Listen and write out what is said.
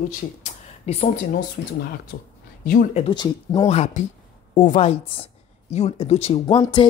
Edochie, the something not sweet on actor. Yul Edochie not happy over it. Yul Edochie wanted.